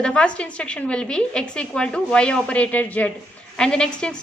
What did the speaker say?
The first instruction will be x equal to y operator z, and the next